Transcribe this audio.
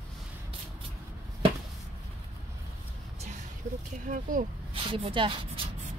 자, 이렇게 하고 어디 보자.